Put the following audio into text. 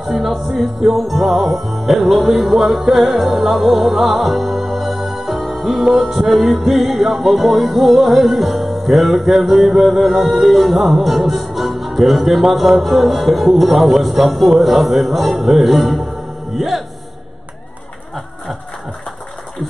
Si naciste honrado, es lo mismo el que labora noche y día como Higüey, que el que vive de las minas, que el que mata, que el que cura o está fuera de la ley. Yes.